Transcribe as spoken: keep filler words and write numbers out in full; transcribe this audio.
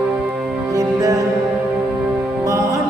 இந்த.